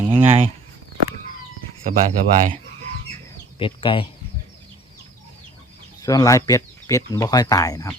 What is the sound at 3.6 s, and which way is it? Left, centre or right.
Speech, centre.